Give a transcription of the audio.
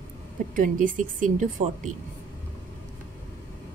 അപ്പോൾ 26 into 14.